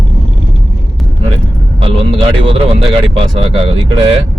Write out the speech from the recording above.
ನೋಡಿ, ಅಲ್ಲಿ ಒಂದು ಗಾಡಿ ಹೋದ್ರೆ ಒಂದೇ ಗಾಡಿ ಪಾಸ್ ಆಗೋಕ್ಕಾಗೋದು. ಈ ಕಡೆ.